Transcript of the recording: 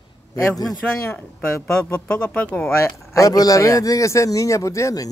Es un sueño, pero poco a poco hay Pero la reina tiene que ser niña, pues tiene.